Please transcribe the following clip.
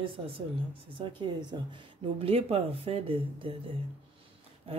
Ça seul, hein. C'est ça qui est ça. N'oubliez pas à faire des.